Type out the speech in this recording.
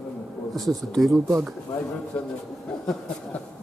This is the Doodlebug. My group's in there.